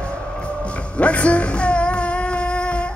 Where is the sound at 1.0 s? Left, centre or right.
Left.